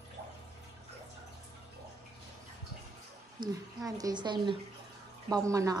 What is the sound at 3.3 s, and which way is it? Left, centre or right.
A woman's voice, centre.